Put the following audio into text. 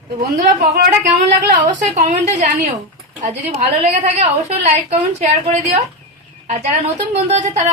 তো বন্ধুরা, পকোড়াটা কেমন লাগলো অবশ্যই কমেন্টে জানিও, আর যদি ভালো লেগে থাকে অবশ্যই like comment share করে দিও। আর যারা নতুন বন্ধু আছে তারা